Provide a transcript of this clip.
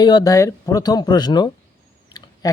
এই অধ্যায়ের প্রথম প্রশ্ন।